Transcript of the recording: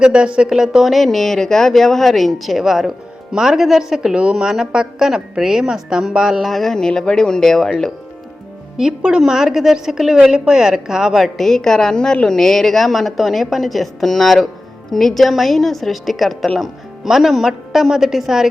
మార్గదర్శకులతోనే నేరుగా వ్యవహరించేవారు. మార్గదర్శకులు మన పక్కన ప్రేమ స్తంభాల్లాగా నిలబడి ఉండేవాళ్ళు. ఇప్పుడు మార్గదర్శకులు వెళ్ళిపోయారు కాబట్టి ఇక రన్నర్లు నేరుగా మనతోనే పనిచేస్తున్నారు. నిజమైన సృష్టికర్తలం. మనం మొట్టమొదటిసారి.